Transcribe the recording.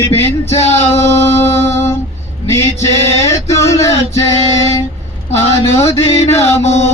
నడిపించావు నీ చేతులచే అనుదినము.